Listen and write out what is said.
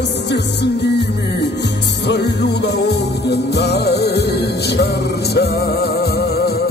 Вместе с ними стою на огненной черте.